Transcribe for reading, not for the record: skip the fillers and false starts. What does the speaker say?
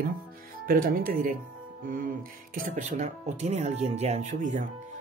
¿No? Pero también te diré que esta persona o tiene a alguien ya en su vida.